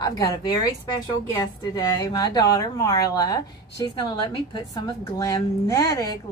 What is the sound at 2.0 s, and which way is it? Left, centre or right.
Speech, centre.